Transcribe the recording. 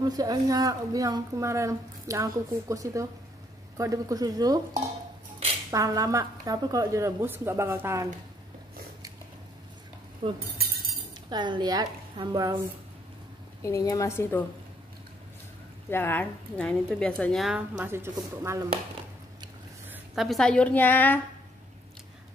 Masih enak ubi yang kemarin yang aku kukus itu. Kalau dikukus itu tahan lama, tapi kalau direbus nggak bakal tahan. Kalian lihat sambal ininya masih tuh, ya kan? Nah ini tuh biasanya masih cukup untuk malam. Tapi sayurnya.